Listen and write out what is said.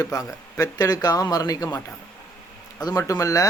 பெத்தெடுக்காமல் மரணிக்க மாட்டாங்க. அது மட்டுமல்ல,